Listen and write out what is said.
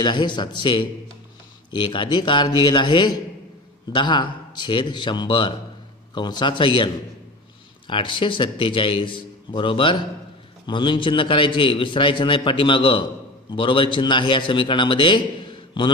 आहे 700, 1 अधिक आर दिलेला आहे 10 छेद 100 कंसाचा एन 847 बरोबर. म्हणून चिन्ह करायचे, विसरायचे नाही पाठीमागं, बरोबर चिन्ह आहे या समीकरणामध्ये म्हणून.